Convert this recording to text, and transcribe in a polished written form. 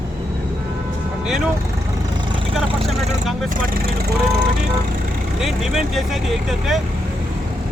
నేను అధికార పక్షమైనటువంటి కాంగ్రెస్ పార్టీకి నేను కోరేది ఒకటి, నేను డిమాండ్ చేసేది ఏంటంటే.